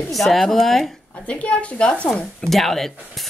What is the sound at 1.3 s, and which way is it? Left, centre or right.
Speech, left.